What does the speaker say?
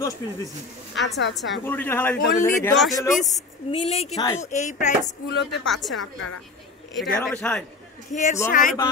10 piece দিছি। আচ্ছা আচ্ছা, কোনো ডিজাইন হালাই দিতে হবে না। অনলি 10 পিস নিলেই কিন্তু এই প্রাইস গুলোতে পাচ্ছেন আপনারা। এটা ঘের হবে 60, ঘের 60।